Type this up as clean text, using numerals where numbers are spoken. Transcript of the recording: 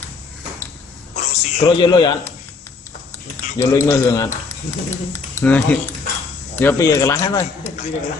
ក្រូចយកលុយអត់យកលុយមើលរឿងអត់យកពីកន្លះហ្នឹង។